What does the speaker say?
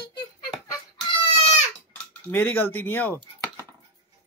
मेरी गलती नहीं है वो।